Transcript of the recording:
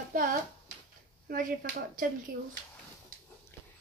But imagine if I got 10 kills.